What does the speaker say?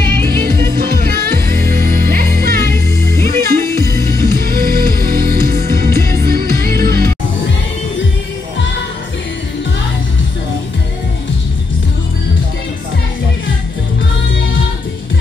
Into chorus. Left way. Here we go.